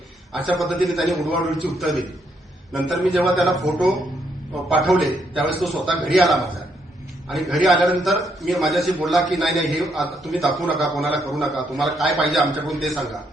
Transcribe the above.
अशा पद्धतीने त्यांनी उडवाउडवीची उत्तर दिली. नंतर मी जेव्हा त्याला फोटो पाठवले, त्यावेळेस तो स्वतः घरी आला माझ्या आणि घरी आल्यानंतर मी माझ्याशी बोलला की नाही नाही, हे तुम्ही दाखवू नका, कोणाला करू नका, तुम्हाला काय पाहिजे आमच्याकडून ते सांगा.